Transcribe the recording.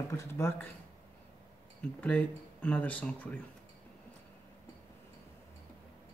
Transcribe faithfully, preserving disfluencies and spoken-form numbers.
Put it back and play another song for you.